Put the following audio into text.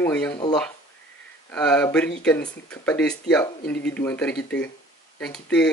Yang Allah berikan kepada setiap individu antara kita, yang kita.